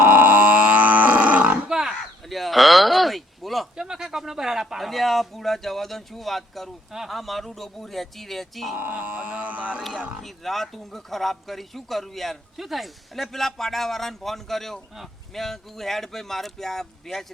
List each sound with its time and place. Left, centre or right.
0.0 s grunt: right
1.6 s wild animals: centre
2.3 s a sound: centre
3.8 s speech: centre
8.7 s speech: right
9.0 s a sound: right
10.2 s speech: centre